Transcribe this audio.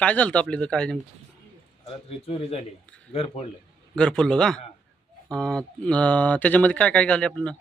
काय झालं होतं आपल्या इथं काय नेमकं? रात्री चोरी झाली, घर फोडलं. घर फुललं का? त्याच्यामध्ये काय काय झाले आपलं?